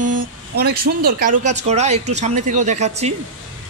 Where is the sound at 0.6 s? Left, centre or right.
Right.